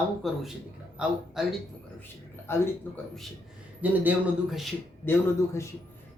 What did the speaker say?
આવું કરવું છે દીકરા, આવું આવી રીતનું કરવું છે દીકરા, આવી રીતનું કરવું છે. જેને દેવનું દુઃખ હશે, દેવનું દુઃખ હશે.